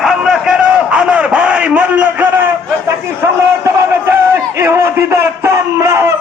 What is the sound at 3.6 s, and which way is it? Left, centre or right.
Crowd, right.